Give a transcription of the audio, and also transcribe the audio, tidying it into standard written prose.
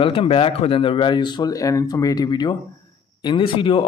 Welcome back with another very useful and informative video. In this video,